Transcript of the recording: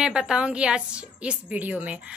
मैं बताऊंगी आज इस वीडियो में।